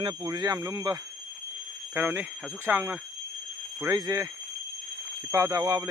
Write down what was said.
ꯑꯩꯅ ꯄꯨꯔꯤꯁꯦ ꯌꯥꯝ ꯂꯨꯝꯕ ꯀꯩꯅꯣꯅꯤ, ꯑꯁꯨꯛ ꯁꯥꯡꯅ ꯄꯨꯔꯛꯏꯁꯦ ꯏꯄꯥꯗ ꯑꯋꯥꯕ।